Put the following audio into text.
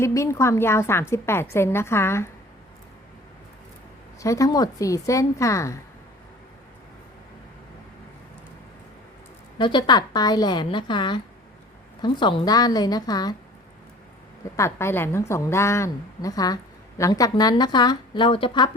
ริบบิ้นความยาว 38 เซนนะคะ ใช้ทั้งหมด 4 เส้นค่ะ เราจะตัดปลายแหลมนะคะ ทั้งสองด้านเลยนะคะ จะตัดปลายแหลมทั้งสองด้านนะคะ หลังจากนั้นนะคะ เราจะพับ